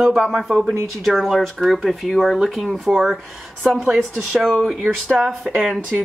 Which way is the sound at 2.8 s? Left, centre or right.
Centre.